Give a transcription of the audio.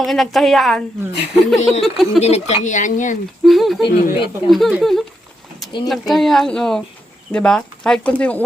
Nagkahiyaan. Hindi nagkahiyaan yan. Tinipid. Tinipid. Nagkahiyaan, oh. 'Di ba? Kahit konti yung